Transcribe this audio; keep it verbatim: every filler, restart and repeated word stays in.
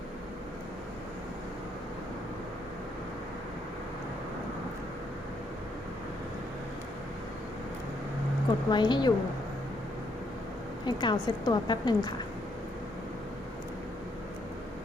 กดไว้ให้อยู่ ให้กาวเซ็ตตัวแป๊บหนึ่งค่ะ